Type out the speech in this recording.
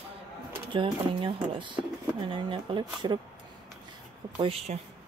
joy qilingan xolos. Mana bunday qilib tushirib qo'yib qo'yish uchun.